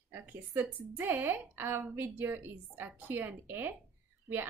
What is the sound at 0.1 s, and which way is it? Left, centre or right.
A woman's voice, right.